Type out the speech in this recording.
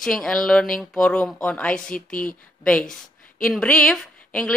Teaching and Learning Forum on ICT base. In brief, English.